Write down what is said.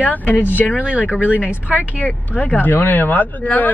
And it's generally like a really nice park here. רגע. דיוני, מה את למה?